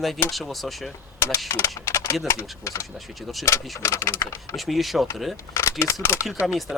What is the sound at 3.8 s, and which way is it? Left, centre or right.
Speech, left.